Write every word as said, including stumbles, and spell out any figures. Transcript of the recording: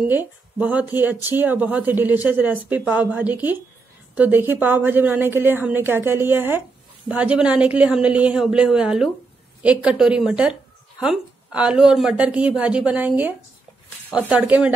बहुत ही अच्छी और बहुत ही डिलीशियस रेसिपी पाव भाजी की। तो देखिए पाव भाजी बनाने के लिए हमने क्या क्या लिया है। भाजी बनाने के लिए हमने लिए हैं उबले हुए आलू, एक कटोरी मटर। हम आलू और मटर की ही भाजी बनाएंगे और तड़के में।